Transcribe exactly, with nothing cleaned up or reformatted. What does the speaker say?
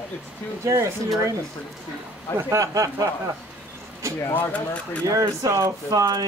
It's too, Jerry, I see Uranus. I can't even see Mars. Yeah. Mars, Mercury. You're so funny.